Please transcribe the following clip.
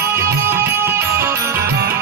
(no speech)